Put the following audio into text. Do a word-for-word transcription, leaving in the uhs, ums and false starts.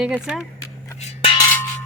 গেছে।